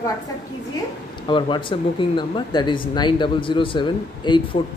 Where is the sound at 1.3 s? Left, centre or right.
Centre.